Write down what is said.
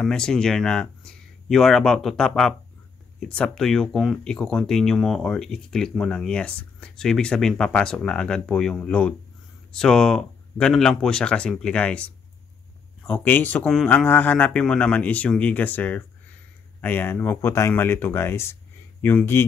Messenger na you are about to top up. It's up to you kung i-continue mo or i-click mo ng yes. So, ibig sabihin, papasok na agad po yung load. So, ganun lang po siya kasimple, guys. Okay, so kung ang hahanapin mo naman is yung GigaSurf, ayan, wag po tayong malito, guys. Yung